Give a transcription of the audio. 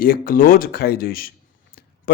એકલો જ ખાઈ જઈશ.